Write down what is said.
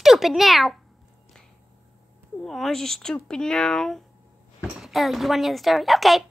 Stupid now. Why is you stupid now? Oh, you want to hear the story? Okay.